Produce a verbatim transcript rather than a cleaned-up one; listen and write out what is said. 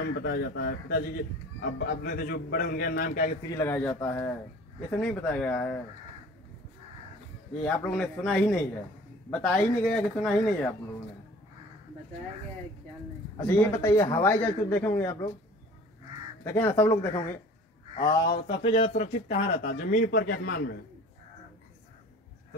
बताया जाता है, पिताजी की अब अपने से जो बड़े उनके नाम के आगे श्री लगाया जाता है, ये सब नहीं बताया गया है। ये आप लोगों ने सुना ही नहीं है, बताया ही नहीं गया कि सुना ही नहीं है आप लोगों ने। बताया गया है, ख्याल नहीं। अच्छा ये बताइए, हवाई जहाज को देखे होंगे आप लोग? देखे ना, सब लोग देखे होंगे। और सबसे ज़्यादा सुरक्षित कहाँ रहता है, जमीन पर कि आसमान में?